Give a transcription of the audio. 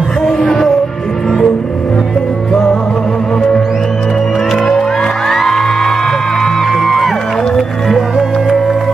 ให้โลกหยุดหมุนไปก่อน เป็นความรัก